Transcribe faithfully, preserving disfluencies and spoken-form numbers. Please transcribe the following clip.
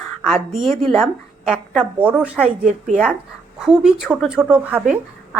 আর দিয়ে দিলাম একটা বড় সাইজের পেঁয়াজ, খুবই ছোট ছোটোভাবে।